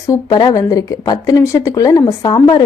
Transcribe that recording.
சூப்பராக வந்திருக்கு. 10 நிமிஷத்துக்குள்ள நம்ம சாம்பார்.